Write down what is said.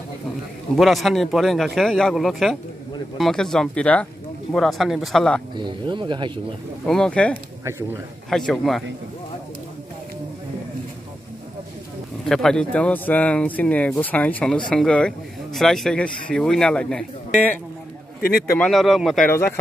Burasani pore hingkha khe yagulo khe omo khe Jompira, burasani bwsala. Omo khe Haichukma. Omo khe? Haichukma. Haichukma. Khe phaidi tongo chwng chini gosai songno swngwi srai srai khe siwi nalainai. Tini twmano oro mwtai rwjak.